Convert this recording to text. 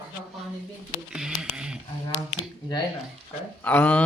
पाणी. आमची हे आहे ना काय?